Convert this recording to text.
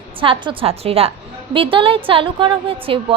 ছাত্রছাত্রীরা। বিদ্যালয়ে চালু করা হয়েছে।